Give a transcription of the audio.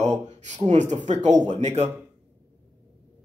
Dog. Screwing us the frick over, nigga.